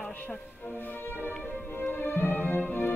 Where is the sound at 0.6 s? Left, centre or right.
Left.